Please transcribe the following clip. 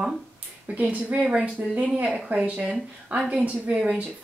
We're going to rearrange the linear equation. I'm going to rearrange it.